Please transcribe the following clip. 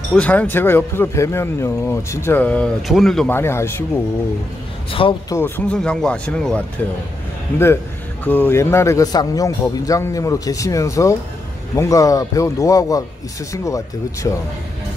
우리 사장님 제가 옆에서 뵈면요, 진짜 좋은 일도 많이 하시고 사업도 승승장구 하시는 것 같아요. 근데 그 옛날에 그 쌍용 법인장님으로 계시면서 뭔가 배운 노하우가 있으신 것 같아요. 그렇죠?